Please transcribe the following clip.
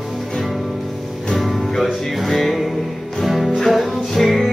ก็ชีวิต ทั้งชี